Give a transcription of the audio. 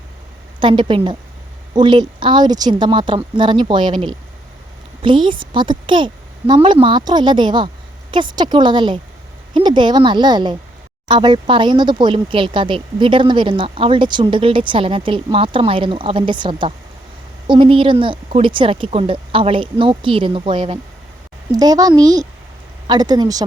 തൻ്റെ പെണ്ണ്. ഉള്ളിൽ ആ ഒരു ചിന്ത മാത്രം നിറഞ്ഞു പോയവനിൽ. പ്ലീസ് പതുക്കെ, നമ്മൾ മാത്രമല്ല ദേവാ, ഗസ്റ്റൊക്കെ ഉള്ളതല്ലേ. എൻ്റെ ദേവ നല്ലതല്ലേ? അവൾ പറയുന്നത് പോലും കേൾക്കാതെ വിടർന്നു വരുന്ന അവളുടെ ചുണ്ടുകളുടെ ചലനത്തിൽ മാത്രമായിരുന്നു അവൻ്റെ ശ്രദ്ധ. ഉമിനീരൊന്ന് കുടിച്ചിറക്കിക്കൊണ്ട് അവളെ നോക്കിയിരുന്നു പോയവൻ. ദേവാ നീ. അടുത്ത നിമിഷം.